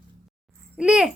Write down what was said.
ಇಲ್ಲಿ.